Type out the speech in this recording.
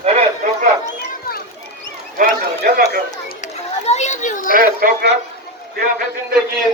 Evet Toprak. Maşallah gel bakalım. Evet Toprak. Kıyafetini de giyin.